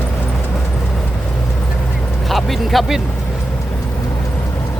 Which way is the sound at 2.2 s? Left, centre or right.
Centre.